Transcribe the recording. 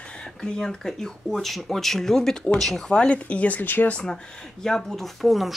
Клиентка их очень-очень любит, очень хвалит. И, если честно, я буду в полном